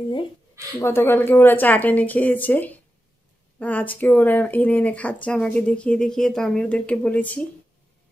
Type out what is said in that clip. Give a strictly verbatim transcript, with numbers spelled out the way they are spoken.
গতকালকে ওরা চাট এনে খেয়েছে, আজকে ওরা এনে এনে খাচ্ছে আমাকে দেখিয়ে দেখিয়ে। তো আমি ওদেরকে বলেছি।